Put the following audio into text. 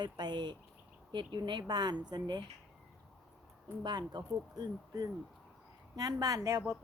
ไปเฮ็ดอยู่ในบ้านซั่นเด้ เบิ่งบ้านก็ฮกอึ้งตึ้ง งานบ้านแล้วบ่